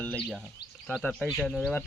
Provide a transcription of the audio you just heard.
લઈ ગયા. તો તાર પૈસાનો વ્યવહાર.